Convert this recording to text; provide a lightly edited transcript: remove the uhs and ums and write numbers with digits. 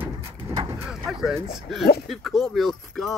Hi friends, you've caught me off guard.